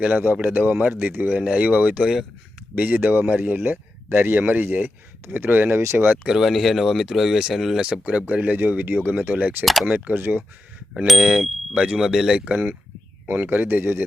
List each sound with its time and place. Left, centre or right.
0.4 s speech: right
2.0 s a sound: centre
2.7 s speech: right
5.8 s speech: right
6.2 s speech: centre
7.8 s speech: centre; by 10.4 s right
10.9 s speech: centre
11.7 s speech: centre
12.5 s speech: right